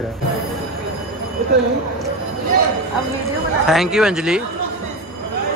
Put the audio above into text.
Thank you Anjali.